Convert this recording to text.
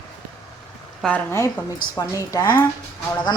பாருங்கள், இப்போ மிக்ஸ் பண்ணிட்டேன். அவ்வளோதான்.